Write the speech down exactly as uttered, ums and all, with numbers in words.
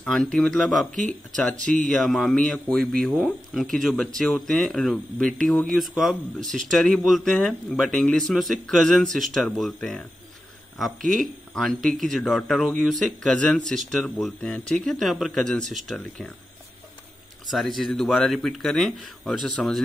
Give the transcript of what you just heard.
Aunty मतलब आपकी चाची या मामी या कोई भी हो, उनकी जो बच्चे होते हैं, बेटी होगी, उसको आप सिस्टर ही बोलते हैं, बट इंग्लिश में उसे कजन सिस्टर बोलते हैं। आपकी आंटी की जो डॉटर होगी उसे कजन सिस्टर बोलते हैं, ठीक है। तो यहाँ पर कजन सिस्टर लिखें। सारी चीजें दोबारा रिपीट करें और इसे समझने।